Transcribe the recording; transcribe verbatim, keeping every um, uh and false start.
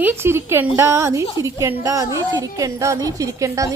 നീ ചിരിക്കണ്ട, നീ ചിരിക്കണ്ട, നീ ചിരിക്കണ്ട, നീ ചിരിക്കണ്ട.